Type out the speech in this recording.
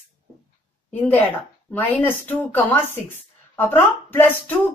இந்த இடம் -2, 6, அப்புறம் +2.